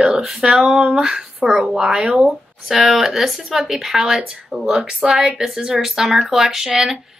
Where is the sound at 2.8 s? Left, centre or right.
Centre.